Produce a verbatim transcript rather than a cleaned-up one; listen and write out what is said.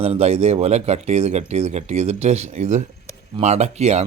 അന്നേരം ദാ ഇതേപോലെ കട്ട് ചെയ്ത് കട്ട് ചെയ്ത് കട്ട് ചെയ്തിട്ട് ഇത് മടക്കിയാണ്.